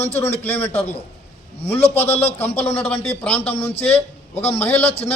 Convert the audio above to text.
నుంచి 2 కిలోమీటర్లు ముళ్ళు పొదల్లో కంపలు ఉన్నటువంటి ప్రాంతం నుంచి ఒక మహిళ చిన్న